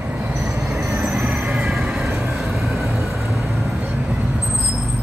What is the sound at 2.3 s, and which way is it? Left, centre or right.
Vehicle, centre.